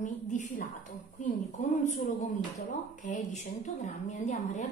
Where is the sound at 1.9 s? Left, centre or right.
Left.